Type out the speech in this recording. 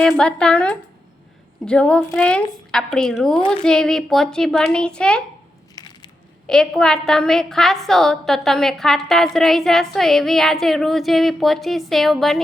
બતાણું. જુઓ ફ્રેન્ડ્સ, આપણી રૂ જેવી પોચી બની છે. એકવાર તમે ખાશો તો તમે ખાતા જ રહી જશો એવી આજે રૂ જેવી પોચી સેવ બની.